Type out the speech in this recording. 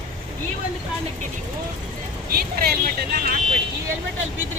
ಈ ಒಂದು ಕಾರಣಕ್ಕೆ ನೀವು ಈ ತರ ಹೆಲ್ಮೆಟ್ ಅನ್ನ ಹಾಕ್ಬೇಡಿ. ಈ ಹೆಲ್ಮೆಟ್ ಅಲ್ಲಿ ಬಿದ್ರೆ.